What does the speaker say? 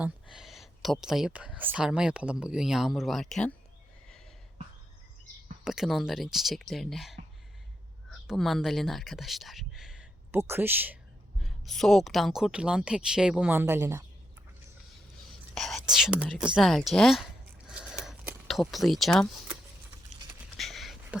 Toplayıp sarma yapalım bugün yağmur varken. Bakın onların çiçeklerine. Bu mandalina arkadaşlar. Bu kış soğuktan kurtulan tek şey bu mandalina. Evet, şunları güzelce toplayacağım.